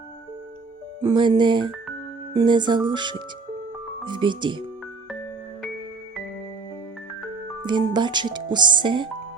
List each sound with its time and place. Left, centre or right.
1.0 s speech: centre
7.6 s speech: centre